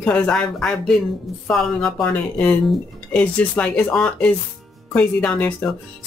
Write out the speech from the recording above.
Because I've been following up on it, and it's just like it's crazy down there still.